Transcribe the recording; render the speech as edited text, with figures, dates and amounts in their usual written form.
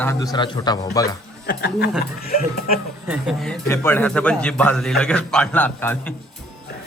हा दुसरा छोटा भाऊ बघा, हे पण ह्याचं पण जीभ भाजली, लगेच पाडला आता.